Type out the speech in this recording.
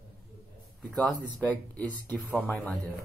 Because this bag is gift from my mother.